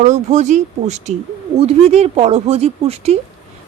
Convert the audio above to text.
পরভোজী পুষ্টি। উদ্ভিদের পরভোজী পুষ্টি।